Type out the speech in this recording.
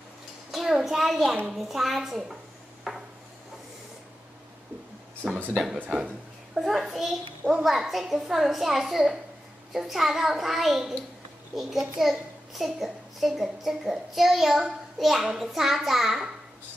看我插两个叉子。什么是两个叉子？我说我把这个放下去，就插到它一个这个，就有两个叉子。